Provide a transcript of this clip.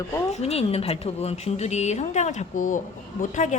균이 있는 발톱은 균들이 성장을 자꾸 못하게.